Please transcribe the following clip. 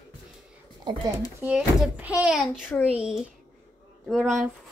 And then here's the pantry.